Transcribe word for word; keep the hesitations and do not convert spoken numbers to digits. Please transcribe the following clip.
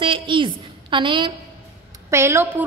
Is અને પહેલો.